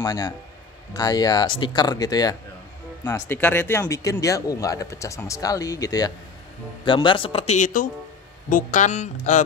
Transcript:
Namanya kayak stiker gitu ya. Nah, stiker itu yang bikin dia nggak ada pecah sama sekali gitu ya. Gambar seperti itu bukan.